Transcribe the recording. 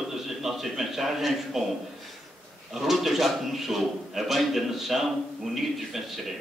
Todas as nossas mensagens com a luta já começou, a bem da nação, unidos venceremos.